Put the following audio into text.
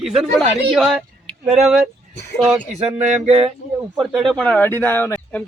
કિશન પણ હારી ગયો હોય, બરાબર. તો કિશનને એમ કે ઉપર ચડ્યો પણ અડીને આવ્યો નહીં એમ.